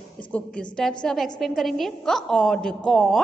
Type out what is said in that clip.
इसको किस टाइप से आप एक्सप्लेन करेंगे? क ऑड कॉड।